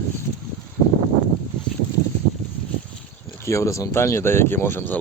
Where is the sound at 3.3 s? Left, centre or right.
Left.